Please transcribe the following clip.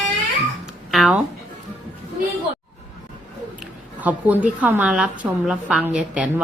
เอา ขอบคุณที่เข้ามารับชมรับฟังยายแตน